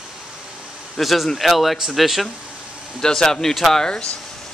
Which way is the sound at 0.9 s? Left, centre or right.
Centre.